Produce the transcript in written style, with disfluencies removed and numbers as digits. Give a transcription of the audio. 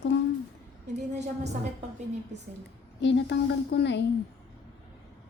Kung Hindi na siya masakit pag pinipisil. Eh, natanggal ko na eh.